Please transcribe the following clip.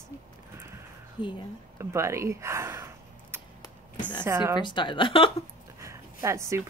Yeah. Buddy. That superstar though. That super.